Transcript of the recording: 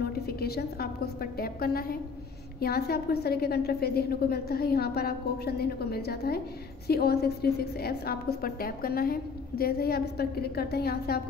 Notifications, आपको उस पर टैप करना है। यहाँ से आपको इस तरीके का इंटरफेस देखने को मिलता है। यहाँ पर आपको ऑप्शन देखने को मिल जाता है see all 66 apps, आपको उस पर टैप करना है। जैसे ही आप इस पर क्लिक करते हैं यहाँ से आपको